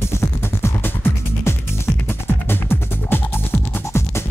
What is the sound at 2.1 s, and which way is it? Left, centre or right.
Music, left.